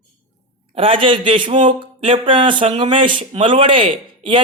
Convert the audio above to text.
Rajesh Deshmukh, lieutenant Sangamesh Malwade.